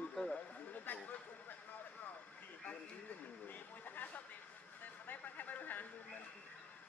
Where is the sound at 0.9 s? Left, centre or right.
Left.